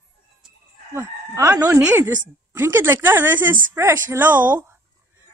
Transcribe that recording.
Ah, no need. Just drink it like that. This is fresh. Hello.